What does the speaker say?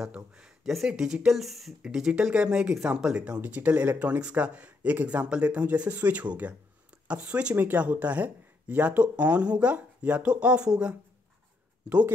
हूँ। जैसे डिजिटल का मैं एक एग्जांपल देता हूँ, डिजिटल इलेक्ट्रॉनिक्स का एक एग्जांपल देता हूँ। जैसे स्विच हो गया। अब स्विच में क्या होता है, या तो ऑन होगा या तो ऑफ होगा, दो।